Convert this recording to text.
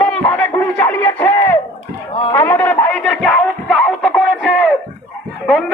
ভাবে গুলি চালিয়েছে, আমাদের ভাইদেরকে আহত করেছে।